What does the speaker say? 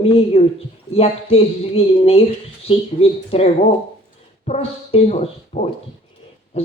Вміють, як ти звільниш всіх від тривог. Прости, Господь.